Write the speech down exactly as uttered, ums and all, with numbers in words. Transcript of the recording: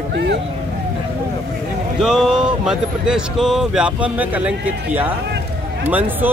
जो मध्य प्रदेश को व्यापम में कलंकित किया, मंदसौर।